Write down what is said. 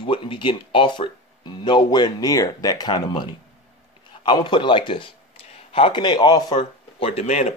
Wouldn't be getting offered nowhere near that kind of money. I'm going to put it like this. How can they offer or demand a